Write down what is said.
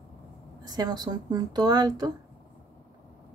Hacemos un punto alto.